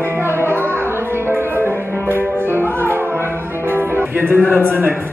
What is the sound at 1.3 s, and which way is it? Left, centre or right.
Music, right.